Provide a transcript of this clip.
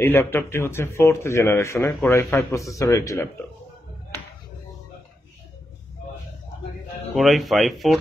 এই ল্যাপটপটি হচ্ছে ফোর্থ জেনারেশনের কোর i5 প্রসেসরের একটি laptop. Core i5 fourth.